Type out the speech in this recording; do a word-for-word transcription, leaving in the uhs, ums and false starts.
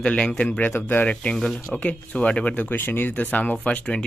The length and breadth of the rectangle. Okay, so whatever the question is, the sum of first twenty.